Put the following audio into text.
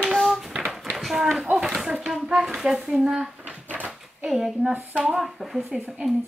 Så han också kan packa sina egna saker, precis som Ennis.